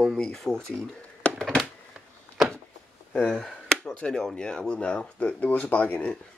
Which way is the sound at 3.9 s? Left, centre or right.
Centre.